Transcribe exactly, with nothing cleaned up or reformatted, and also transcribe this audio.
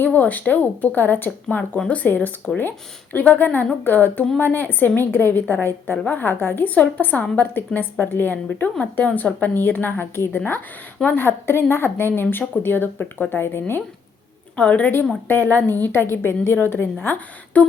ನೀವು ಅಷ್ಟೇ ಉಪ್ಪು ಖಾರ ಚೆಕ್ ಮಾಡಿಕೊಂಡು ಸೇರಿಸ್ಕೊಳ್ಳಿ. ಇವಾಗ ನಾನು ಗ ತುಂಬಾ ಸೆಮಿ ಗ್ರೇವಿ ಥರ ಇತ್ತಲ್ವ, ಹಾಗಾಗಿ ಸ್ವಲ್ಪ ಸಾಂಬಾರು ತಿಕ್ನೆಸ್ ಬರಲಿ ಅಂದ್ಬಿಟ್ಟು ಮತ್ತೆ ಒಂದು ಸ್ವಲ್ಪ ನೀರನ್ನ ಹಾಕಿ ಇದನ್ನು ಒಂದು ಹತ್ತರಿಂದ ಹದಿನೈದು ನಿಮಿಷ ಕುದಿಯೋದಕ್ಕೆ ಬಿಟ್ಕೋತಾ ಇದ್ದೀನಿ. ಆಲ್ರೆಡಿ ಮೊಟ್ಟೆ ಎಲ್ಲ ನೀಟಾಗಿ ಬೆಂದಿರೋದ್ರಿಂದ ತುಂಬ.